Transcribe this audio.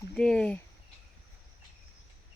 De.